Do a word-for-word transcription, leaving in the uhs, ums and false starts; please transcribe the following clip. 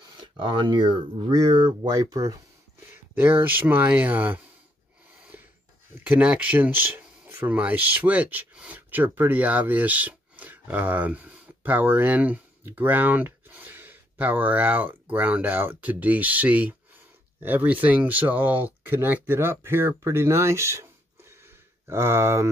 On your rear wiper. There's my uh, connections for my switch, which are pretty obvious. Uh, power in, ground, power out, ground out to D C. Everything's all connected up here pretty nice. Um,